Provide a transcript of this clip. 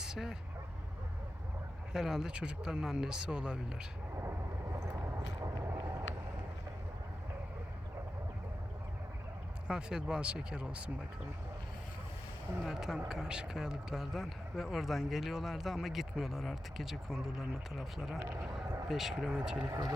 Herhalde çocukların annesi olabilir. Afiyet bal şeker olsun bakalım. Bunlar tam karşı kayalıklardan ve oradan geliyorlardı ama gitmiyorlar artık gecekonduların o taraflara. 5 kilometrelik.